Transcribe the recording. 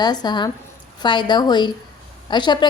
असा हा फायदा होईल. अशा.